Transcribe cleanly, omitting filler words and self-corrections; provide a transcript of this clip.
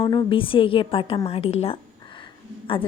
ಅವನು BCAಗೆ ಪಾಠ ಮಾಡಿಲ್ಲ.